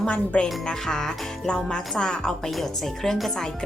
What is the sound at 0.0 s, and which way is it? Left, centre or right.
Speech, left.